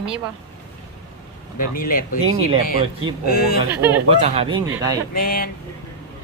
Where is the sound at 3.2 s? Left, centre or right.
Left.